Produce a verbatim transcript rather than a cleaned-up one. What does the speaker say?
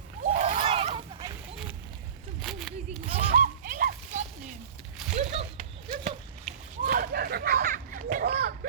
Oh, jetzt hast du einen zum riesigen Ey, lass uns abnehmen. Yusuf, Yusuf. Oh,